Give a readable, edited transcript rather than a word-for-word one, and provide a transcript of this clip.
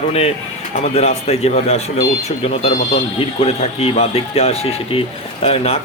কারণে আমাদের রাস্তায় যেভাবে আসলে উৎসুক জনতার মতন ভিড় করে থাকি বা দেখতে আসি সেটি না।